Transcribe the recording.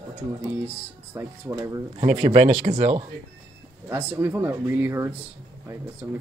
Or two of these. It's like, it's whatever. And if you banish Gazelle? That's the only one that really hurts. Like, that's the only